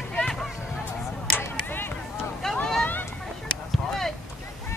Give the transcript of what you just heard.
Go, Liv. Good.